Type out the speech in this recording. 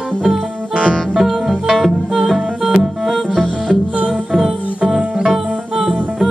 (no speech)